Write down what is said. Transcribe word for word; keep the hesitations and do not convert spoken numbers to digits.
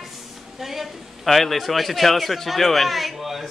All right, Lisa, why don't you tell us what you're doing?